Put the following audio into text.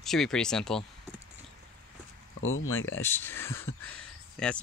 Should be pretty simple. Oh my gosh. That's